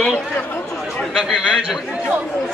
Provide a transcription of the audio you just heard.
Da Finlândia.